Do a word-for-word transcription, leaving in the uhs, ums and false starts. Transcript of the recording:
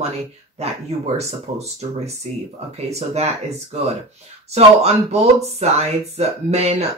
Money that you were supposed to receive. Okay, so that is good. So on both sides, men.